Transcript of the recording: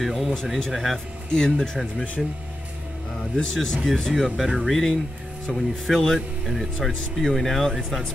Almost an inch and a half in the transmission. This just gives you a better reading, so when you fill it and it starts spewing out, it's not